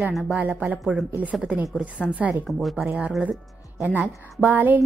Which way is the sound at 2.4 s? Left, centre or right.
Centre.